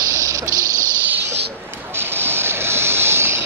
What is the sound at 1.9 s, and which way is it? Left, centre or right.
Vehicle, right.